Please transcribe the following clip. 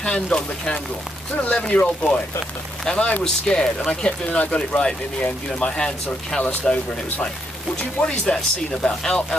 Hand on the candle. It's an 11-year-old boy. And I was scared, and I kept it, and I got it right, and in the end, you know, my hand sort of calloused over, and it was fine. What is that scene about?